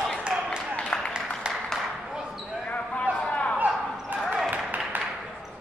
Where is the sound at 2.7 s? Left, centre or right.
Left.